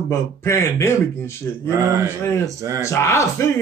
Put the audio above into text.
But pandemic and shit. You know what I'm saying? Exactly. So I figured.